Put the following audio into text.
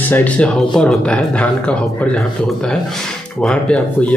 Side से hopper होता है, धान का हॉपर जहाँ पे होता है वहाँ पे आपको ये।